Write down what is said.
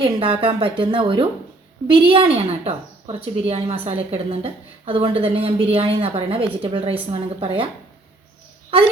ഉണ്ടാക്കാൻ പറ്റുന്ന ഒരു ബിരിയാണിയാണ് കേട്ടോ. കുറച്ച് ബിരിയാണി മസാലയൊക്കെ ഇടുന്നുണ്ട്. അതുകൊണ്ട് തന്നെ ഞാൻ ബിരിയാണി എന്നാണ് പറയുന്നത്, വെജിറ്റബിൾ റൈസ് എന്ന് വേണമെങ്കിൽ പറയാം. അതിന്.